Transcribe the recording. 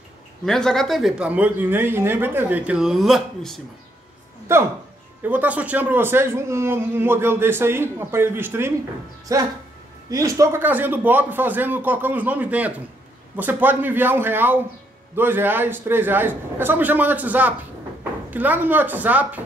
Menos HTV, pelo amor de Deus, e nem BTV, que é lá em cima. Então, eu vou estar sorteando para vocês um modelo desse aí, um aparelho via streaming, certo? E estou com a casinha do Bob fazendo, colocando os nomes dentro. Você pode me enviar R$1, R$2, R$3. É só me chamar no WhatsApp. Que lá no meu WhatsApp,